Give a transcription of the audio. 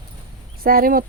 శారీ మొత్తం.